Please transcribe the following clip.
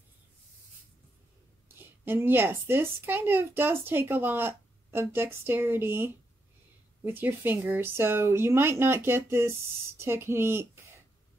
And yes, this kind of does take a lot of dexterity with your fingers, so you might not get this technique.